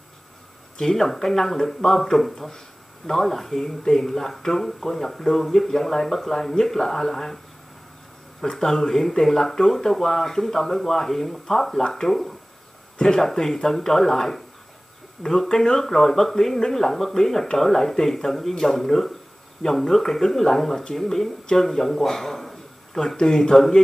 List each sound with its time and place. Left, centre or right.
0.7 s speech: centre
8.4 s a man's voice: centre
23.1 s speech: left